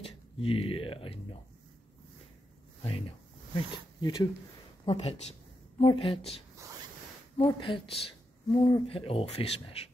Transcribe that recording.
Yeah, I know. I know. Right, you too. More pets. More pets. More pets. More pets. Oh, face smash.